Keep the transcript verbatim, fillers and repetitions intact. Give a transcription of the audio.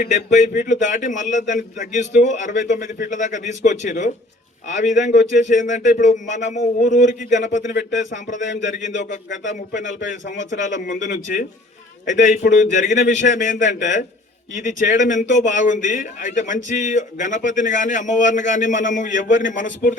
డెబ్బై ఫీట్లు దాటి మళ్ళీ దాన్ని తగ్గిస్తూ అరవై తొమ్మిది ఫీట్ల దాకా తీసుకొచ్చారు. ఆ విధంగా వచ్చేసి ఏంటంటే, ఇప్పుడు మనము ఊరూరికి గణపతిని పెట్టే సాంప్రదాయం జరిగింది ఒక గత ముప్పై నలభై సంవత్సరాల ముందు నుంచి. అయితే ఇప్పుడు జరిగిన విషయం ఏంటంటే, ఇది చేయడం ఎంతో బాగుంది. అయితే మంచి గణపతిని కానీ అమ్మవారిని కానీ మనము ఎవరిని మనస్ఫూర్తి.